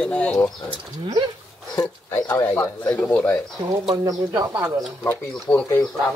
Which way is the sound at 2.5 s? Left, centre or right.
Centre.